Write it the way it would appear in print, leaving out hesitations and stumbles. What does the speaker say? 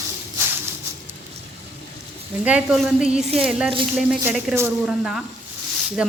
வெங்காயத்தோல் வந்து ஈஸியாக எல்லார் வீட்லேயுமே கிடைக்கிற ஒரு உரம் தான். இதை.